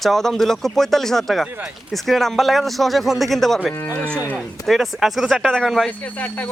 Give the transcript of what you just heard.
চাওয়া দাম 2,45,000 টাকা। স্ক্রিনে নাম্বার লাগা, সরাসরি ফোন দিয়ে কিনতে পারবে। তো এটা আজকে তো চারটা দেখান ভাই। আজকে চারটা।